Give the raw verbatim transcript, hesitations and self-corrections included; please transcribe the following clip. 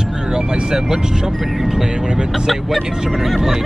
Screwed it up. I said, what trumpet are you playing? When I meant to say, what instrument are you playing?